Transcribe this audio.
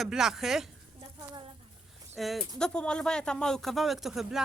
Blachy. Do pomalowania. Do pomalowania tam mały kawałek, trochę blachy.